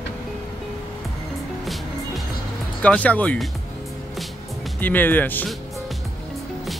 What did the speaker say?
刚下过雨，地面有点湿。